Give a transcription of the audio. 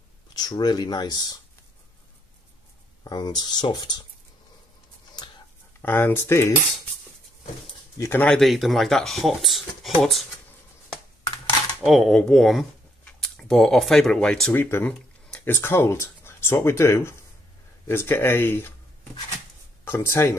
It's really nice and soft. And these, you can either eat them like that, hot, or warm, but our favourite way to eat them is cold. So what we do is get a container.